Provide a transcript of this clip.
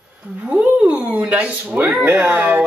Ooh, nice work. Now,